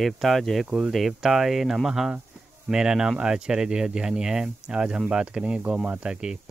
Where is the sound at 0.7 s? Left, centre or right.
Centre.